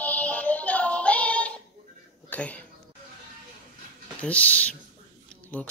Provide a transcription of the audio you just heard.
Okay. This looks